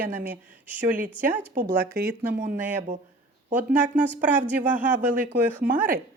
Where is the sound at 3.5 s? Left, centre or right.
Centre.